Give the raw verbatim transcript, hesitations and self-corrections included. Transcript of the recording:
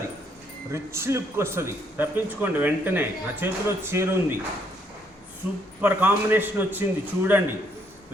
Rich look వస్తుంది. తెప్పించుకోండి వెంటనే. నా చేతిలో చీర ఉంది, సూపర్ కాంబినేషన్ వచ్చింది చూడండి.